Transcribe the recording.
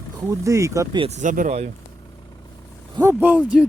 Худий, капець, забираю. Обалдеть.